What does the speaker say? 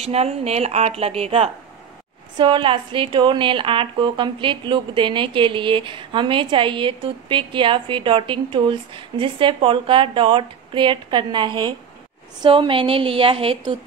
Nail art लगेगा। So lastly toe nail art को complete look देने के लिए हमें चाहिए टूथपिक या फिर डॉटिंग टूल्स, जिससे polka dot create करना है। सो मैंने लिया है।